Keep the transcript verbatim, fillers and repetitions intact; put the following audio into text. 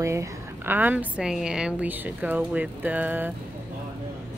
I'm saying we should go with the